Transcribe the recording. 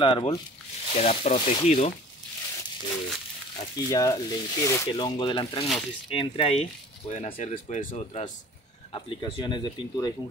Árbol queda protegido. Aquí ya le impide que el hongo de la antracnosis entre ahí. Pueden hacer después otras aplicaciones de pintura y fungicidas.